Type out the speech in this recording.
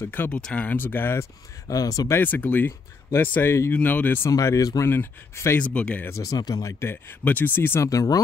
A couple times, guys. So basically, let's say you know that somebody is running Facebook ads or something like that, but you see something wrong.